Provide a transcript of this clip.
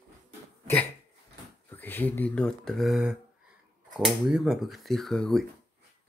ကဲ, ပကဟံးန့ၢ်နီၣ်တၢ, ပကအီၣ်ဝံၤမး ပကသ့ဃၢၤကွံာ်.